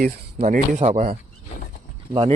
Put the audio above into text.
नानीटी साप आहे हा. नानी.